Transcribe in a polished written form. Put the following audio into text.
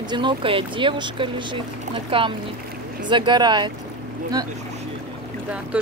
Одинокая девушка лежит на камне, загорает. Ну, да, тоже.